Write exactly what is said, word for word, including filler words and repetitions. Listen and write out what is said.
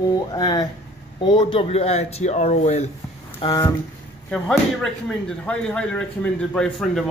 O W A T R O L. Um, came highly recommended, highly, highly recommended by a friend of mine.